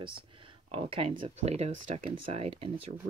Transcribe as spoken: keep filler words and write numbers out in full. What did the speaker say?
Just all kinds of Play-Doh stuck inside, and it's